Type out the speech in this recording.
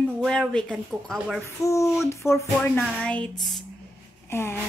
Where we can cook our food for 4 nights. And